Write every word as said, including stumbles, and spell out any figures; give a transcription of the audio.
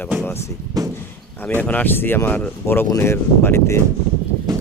ভালো আছি। আমি এখন আসছি আমার বড় বোনের বাড়িতে।